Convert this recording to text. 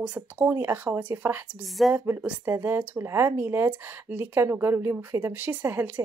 وصدقوني اخواتي فرحت بزاف بالاستاذات والعاملات اللي كانوا قالوا لي مفيدة ماشي سهلتي.